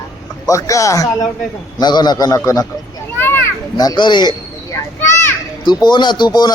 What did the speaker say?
पक्का? नको नको नको नको नको रे. तू पोह ना, तू पोह ना.